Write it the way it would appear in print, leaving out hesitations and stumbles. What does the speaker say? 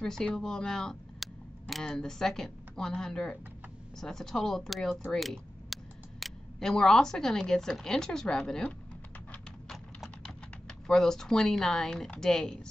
Receivable amount and the second 100. So that's a total of 303. And we're also going to get some interest revenue for those 29 days.